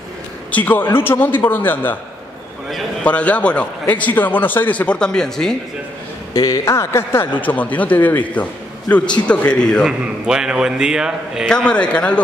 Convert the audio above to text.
Chico, Lucho Monti, ¿por dónde anda? Para allá, bueno, éxito en Buenos Aires, se portan bien, ¿sí? Acá está Lucho Monti, no te había visto. Luchito querido. Bueno, buen día. Cámara de Canal 2.